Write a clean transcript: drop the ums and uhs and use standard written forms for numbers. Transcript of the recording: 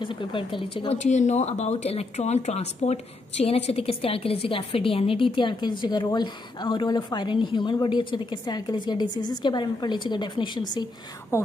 से प्रिपेयर कर लीजिएगा। What do you know about electron transport chain अच्छे तरीके से तैयार कर लीजिएगा। FAD NAD तैयार कर लीजिएगा। Role of iron in human body अच्छे तरीके से तैयार कर लीजिएगा। डिजीजेस के बारे में पढ़ लीजिएगा, डेफिनेशन सी।